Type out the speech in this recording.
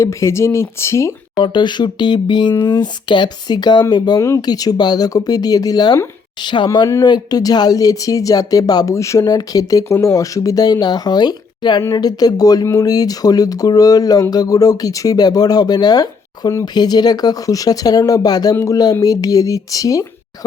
ভেজে নিচ্ছি। মটরশুঁটি, বিনস, ক্যাপসিকাম এবং কিছু বাঁধাকপি দিয়ে দিলাম। সামান্য একটু ঝাল দিয়েছি যাতে বাবুই সোনার খেতে কোনো অসুবিধাই না হয়। রান্নাটিতে গোলমরিচ, হলুদ গুঁড়ো, লঙ্কা গুঁড়ো কিছুই ব্যবহার হবে না। এখন ভেজে রাখা খোসা ছাড়ানো বাদামগুলো আমি দিয়ে দিচ্ছি।